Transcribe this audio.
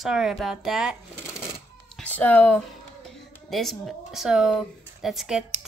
Sorry about that. So let's get